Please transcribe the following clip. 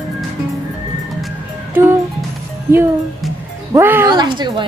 To you. Wow.